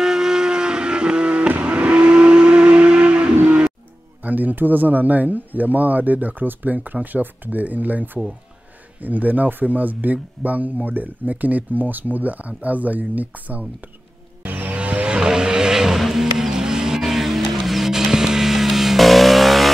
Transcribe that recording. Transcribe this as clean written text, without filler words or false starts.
And in 2009, Yamaha added a crossplane crankshaft to the inline 4 in the now famous Big Bang model, making it more smoother and has a unique sound.